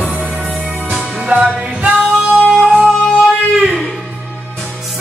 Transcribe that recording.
Dani, Dani.